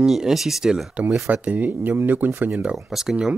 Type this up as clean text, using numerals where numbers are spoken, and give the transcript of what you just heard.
Ñuy insister la te muy fàtte ni ñoom nekkuñ fa ñu ndaw parce que ñoom.